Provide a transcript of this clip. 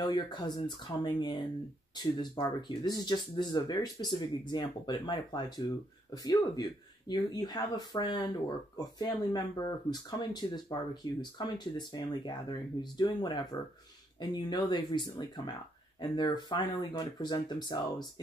Your cousin's coming in to this barbecue. This is a very specific example, but it might apply to a few of you. You have a friend or family member who's coming to this barbecue, who's coming to this family gathering, who's doing whatever, and you know they've recently come out and they're finally going to present themselves.